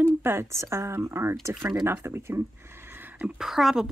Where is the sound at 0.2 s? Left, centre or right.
Right.